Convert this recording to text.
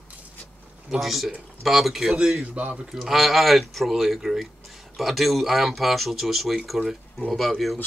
What do you say? Barbecue. For these, barbecue. I'd probably agree. But I am partial to a sweet curry. What about you?